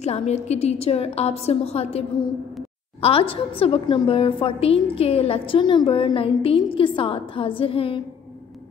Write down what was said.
इस्लामियत की टीचर आपसे मुखातिब हूँ। आज हम सबक नंबर 14 के लेक्चर नंबर 19 के साथ हाजिर हैं।